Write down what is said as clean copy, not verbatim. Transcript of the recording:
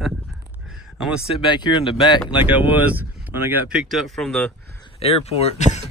I'm gonna sit back here in the back like I was when I got picked up from the airport.